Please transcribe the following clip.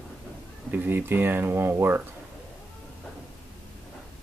The VPN won't work.